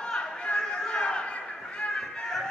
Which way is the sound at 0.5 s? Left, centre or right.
Left.